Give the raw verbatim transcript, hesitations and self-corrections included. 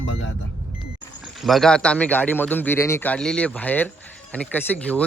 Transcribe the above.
बघा आता, बघा आता आम्ही गाडीमधून बिर्याणी काढलेली आहे बाहेर आणि कसे घेऊन.